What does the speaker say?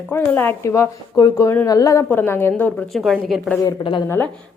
குழந்தை நல்லா ஆக்டிவாக கொழு கொழுன்னு நல்லா தான் பிறந்தாங்க. எந்த ஒரு பிரச்சனையும் குழந்தைக்கு ஏற்படவே ஏற்படலை. அதனால.